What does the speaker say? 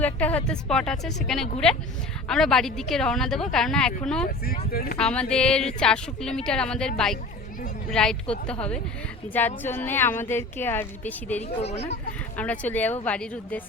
একটা হয়তো স্পট আছে, সেখানে ঘুরে আমরা বাড়ির দিকে রওনা দেবো। কারণ এখনও আমাদের 400 কিলোমিটার আমাদের বাইক রাইড করতে হবে, যার জন্যে আমাদেরকে আর বেশি দেরি করব না, আমরা চলে যাব বাড়ির উদ্দেশ্যে।